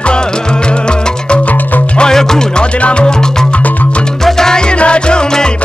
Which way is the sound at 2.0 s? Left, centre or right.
Left.